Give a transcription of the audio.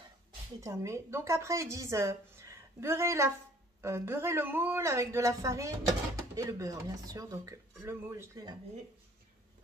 Éternuer. Donc après, ils disent beurrer le moule avec de la farine et le beurre, bien sûr. Donc le moule, je l'ai lavé.